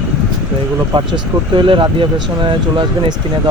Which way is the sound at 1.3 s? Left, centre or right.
Right.